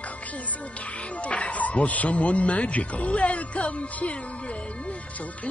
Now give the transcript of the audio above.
Cookies and candy. Was someone magical? Welcome, children. So.